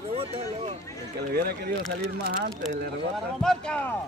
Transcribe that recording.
El que le hubiera querido salir más antes, le rebota. ¡Marca!